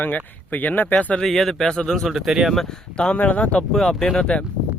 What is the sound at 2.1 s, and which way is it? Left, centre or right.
Speech, centre.